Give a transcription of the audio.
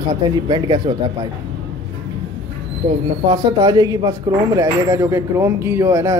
दिखाते हैं जी बेंड कैसे होता है पाइप। तो नफासत आ जाएगी, बस क्रोम रह जाएगा, जो कि क्रोम की जो है ना।